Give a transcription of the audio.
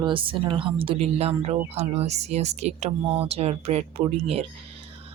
আছেন। আলহামদুলিল্লাহ, আমরাও ভালো আছি। আজকে একটা মজার ব্রেড পুডিংয়ের।